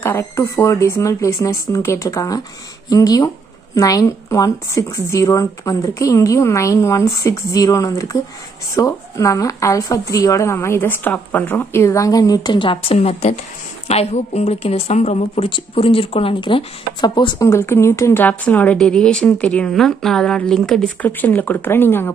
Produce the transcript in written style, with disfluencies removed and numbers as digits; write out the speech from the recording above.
Correct to 4 decimal பிளேஸ்னஸ்ன்னு கேட்டிருக்காங்க. இங்கேயும் 9160ன்னு வந்திருக்கு, இங்கேயும் 9160ன்னு வந்திருக்கு. ஸோ நம்ம ஆல்ஃபா 3யோட நம்ம இதை ஸ்டாப் பண்ணுறோம். இதுதாங்க Newton Raphson method. I hope உங்களுக்கு இந்த சம் ரொம்ப புரிஞ்சிருக்கும்னு நினைக்கிறேன். சப்போஸ் உங்களுக்கு நியூட்டன் ராப்சனோட டெரிவேஷன் தெரியணும்னா நான் அதனோட லிங்கை டிஸ்கிரிப்ஷனில் கொடுக்குறேன், நீங்கள் அங்கே.